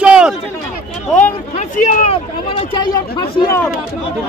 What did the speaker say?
চোর, ওর ফাঁসি হোক, আমরা চাই ওর ফাঁসি হোক।